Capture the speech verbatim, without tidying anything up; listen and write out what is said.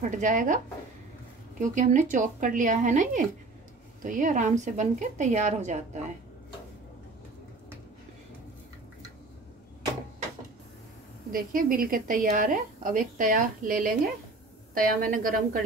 फट जाएगा, क्योंकि हमने चॉप कर लिया है ना ये, तो ये आराम से बन के तैयार हो जाता है। देखिए बिल के तैयार है। अब एक तया ले लेंगे। तया मैंने गरम कर।